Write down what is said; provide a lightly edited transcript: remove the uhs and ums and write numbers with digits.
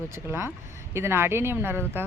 வச்சுக்கலாம். இது நான் அடீனியம் நடுறதுக்காக.